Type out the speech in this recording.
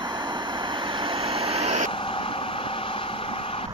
(no speech)